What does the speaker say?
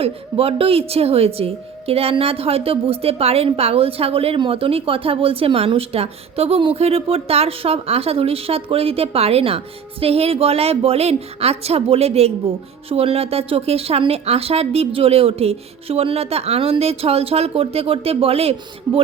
বড্ড ইচ্ছে হয়েছে। কেদারনাথ হয়তো বুঝতে পারেন পাগল ছাগলের মতনই কথা বলছে মানুষটা, তবু মুখের উপর তার সব আশা ধূলিসাৎ করে দিতে পারে না। স্নেহের গলায় বলেন, আচ্ছা বলে দেখব। সুবর্ণলতার চোখের সামনে আশার দ্বীপ জ্বলে ওঠে। সুবর্ণলতা আনন্দে ছলছল করতে করতে বলে,